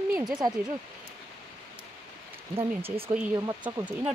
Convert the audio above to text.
हुन्छ साथीहरू, दामी हुन्छ। यसको उयो मजाको हुन्छ। यिनीहरू।